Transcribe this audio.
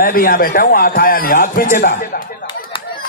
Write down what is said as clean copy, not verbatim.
मैं भी यहां बैठा हूं, हाथ आया नहीं, हाथ पीछे था।